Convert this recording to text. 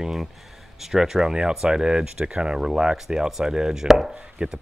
Stretch around the outside edge to kind of relax the outside edge and get the